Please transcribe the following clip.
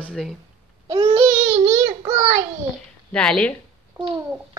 Ні, ніколи. Далі. Кука.